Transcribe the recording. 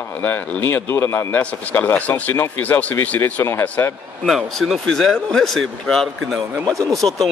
Né, linha dura nessa fiscalização? Se não fizer o serviço direito, o senhor não recebe? Não, se não fizer, não recebo, claro que não, né? Mas eu não sou tão